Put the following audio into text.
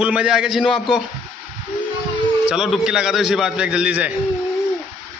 Full मजा आ गया चीनू आपको? चलो डुबकी लगा दो इसी बात पे एक जल्दी से।